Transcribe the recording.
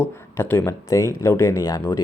တသွေမတိမ်းလုပ်တဲ့နေရာမျိုးတွေ။